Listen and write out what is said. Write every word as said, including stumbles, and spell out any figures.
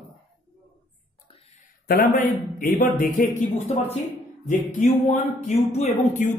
তাহলে আমরা এইবার দেখে কি বুঝতে পারছি যে Q one, Q two এবং কিউ।